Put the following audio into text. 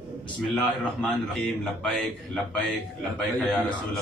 بسم اللہ الرحمن الرحیم۔ لبیک، لبیک، لبیک یا رسول۔